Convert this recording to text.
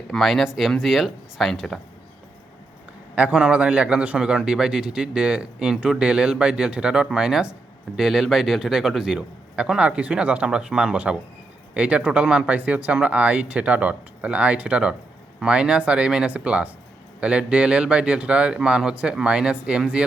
Minus mgl sine theta. এখন আমরা জানি ল্যাগ্রাঞ্জের সমীকরণ d by d theta into del L by del theta dot minus del L by del theta equal to 0। এখন আর কিছুই না, just আমরা মান বসাবো। এইটার টোটাল মান পাইছি হচ্ছে আমরা I theta dot. তাহলে I theta dot minus আর এই মাইনাসে প্লাস, তাহলে del L by del থেটার মান হচ্ছে মাইনাস এমজিএল।